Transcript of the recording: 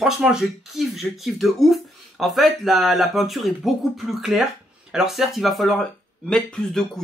Franchement, je kiffe de ouf. En fait, la peinture est beaucoup plus claire. Alors certes, il va falloir mettre plus de couches.